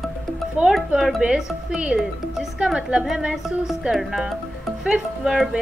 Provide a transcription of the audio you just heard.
Fourth verb is feel, जिसका मतलब है महसूस करना। Fifth verb.